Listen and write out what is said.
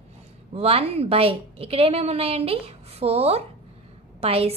1 by ఇక్కడ ఏమేమి ఉన్నాయండి? 4 పై.